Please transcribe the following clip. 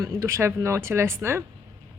duszewno-cielesne.